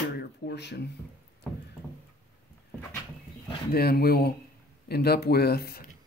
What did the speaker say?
Portion, then we will end up with